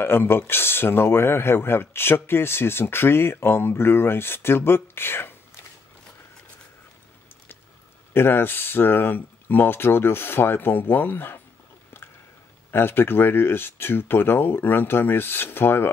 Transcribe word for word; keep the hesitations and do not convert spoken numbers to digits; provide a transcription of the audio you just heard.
Unbox Nowhere. Here we have Chucky Season three on Blu-ray Steelbook. It has uh, Master Audio five point one. Aspect ratio is two point oh. Runtime is five.